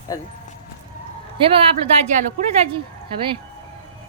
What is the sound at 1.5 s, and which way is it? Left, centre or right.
A woman's voice, right.